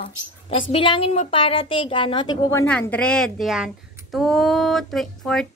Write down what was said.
Tapos bilangin mo para tig, ano, tig 100. Yan. 2, 4,